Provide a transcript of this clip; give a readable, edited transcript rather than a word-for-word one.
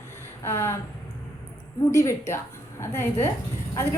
മുടി വെട്ടുക. അതായത് അതിന്.